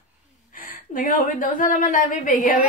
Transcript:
Nangawid daw sa naman na bibig.